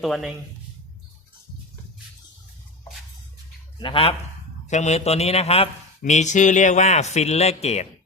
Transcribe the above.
ตัวหนึ่ง นะครับ เครื่องมือตัวนี้นะครับ มีชื่อเรียกว่า feeler gauge.